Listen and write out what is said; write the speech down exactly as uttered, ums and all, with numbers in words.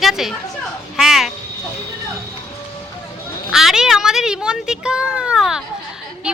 ঠিক আছে, হ্যাঁ। আরে আমাদের ইমন্তিকা।